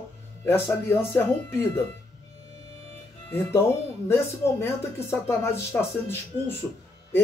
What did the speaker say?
Essa aliança é rompida. Então, nesse momento é que Satanás está sendo expulso.